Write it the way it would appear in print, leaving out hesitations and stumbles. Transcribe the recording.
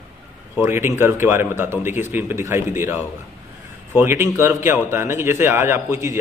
Forgetting curve के बारे में बताता हूँ। देखिए स्क्रीन पे दिखाई भी दे रहा होगा। फॉरगेटिंग कर्व क्या होता है ना कि जैसे आज आपको कोई चीज़